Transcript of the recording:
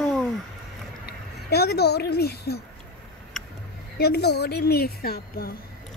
여기도 얼음이 있어. 여기도 얼음이 있어, 아빠.